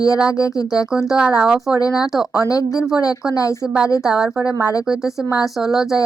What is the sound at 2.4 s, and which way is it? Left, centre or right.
Speech, left.